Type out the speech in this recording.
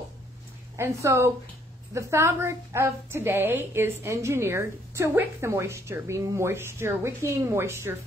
And so the fabric of today is engineered to wick the moisture, be moisture wicking, moisture.